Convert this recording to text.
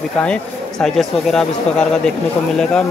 बिकाएँ। Sizes वगैरह आप इस प्रकार का देखने को मिलेगा।